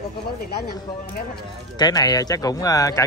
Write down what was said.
Cái này chắc cũng cả.